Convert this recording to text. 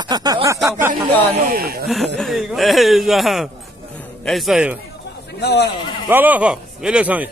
É isso aí, mano. Falou, Val. Beleza aí.